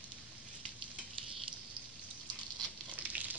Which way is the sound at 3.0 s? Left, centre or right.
Right.